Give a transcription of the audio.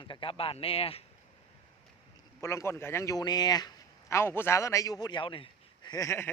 ก็กลับบ้านแน่ ผู้ลางคนก็ยังอยู่แน่ เอ้า ผู้สาวทางไหนอยู่ผู้เดียวนี่